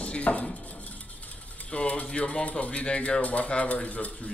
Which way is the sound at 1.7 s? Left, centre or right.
Left.